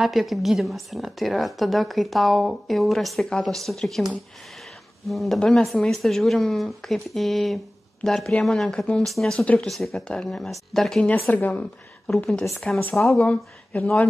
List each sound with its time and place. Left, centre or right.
0.0 s a woman's voice: centre
11.2 s speech: left
12.5 s a woman's voice: centre
13.2 s speech: centre